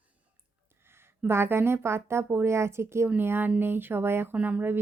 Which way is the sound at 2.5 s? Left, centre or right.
Right.